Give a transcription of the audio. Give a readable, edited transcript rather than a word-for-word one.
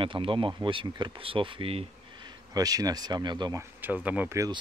Там дома 8 корпусов и вощина вся у меня дома. Сейчас домой приеду.